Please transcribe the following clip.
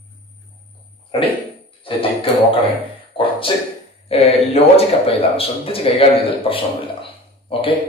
Ready? ശരിക്കും നോക്കണേ, കുറച്ച് ലോജിക് അപ്ലൈ ചെയ്താണ്, ശ്രദ്ധിച്ച് കൈകാര്യം ചെയ്താൽ പ്രശ്നമൊന്നുമില്ല. ഓക്കെ.